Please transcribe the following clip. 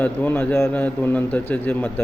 2002 नंतरचे जे मतदार.